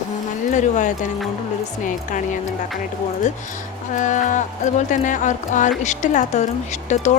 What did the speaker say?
നല്ലൊരു വഴുതനങ്ങ കൊണ്ടുള്ളൊരു സ്നാക്കാണ് ഞാൻ ഉണ്ടാക്കാനായിട്ട് പോകുന്നത്. അതുപോലെ തന്നെ ഇഷ്ടമില്ലാത്തവരും ഇഷ്ടത്തോടെ.